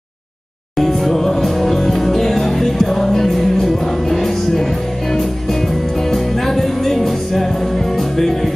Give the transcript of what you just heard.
Before, if they don't mean what they say. Now they make me sad, they make